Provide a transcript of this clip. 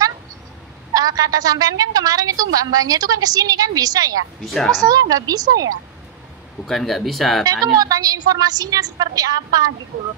Kan kata sampean kan kemarin itu mbak-mbaknya itu kan kesini kan bisa ya? Bisa. Kok saya nggak bisa ya? Bukan nggak bisa. Saya tuh mau tanya informasinya seperti apa gitu loh.